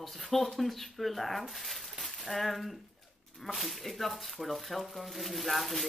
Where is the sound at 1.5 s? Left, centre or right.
Centre.